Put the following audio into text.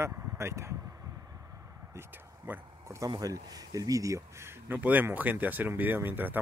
Ahí está. Listo. Bueno, cortamos el vídeo. No podemos, gente, hacer un video mientras estamos.